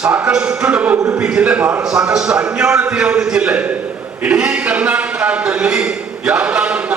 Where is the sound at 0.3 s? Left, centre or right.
Centre.